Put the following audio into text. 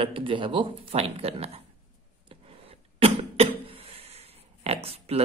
जो है वो फाइंड करना है। X plus।